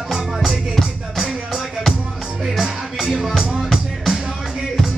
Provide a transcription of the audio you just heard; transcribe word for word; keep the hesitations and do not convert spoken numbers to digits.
Pop my dick and get the finger like a crossfader. I be in my lawn chair, stargazing.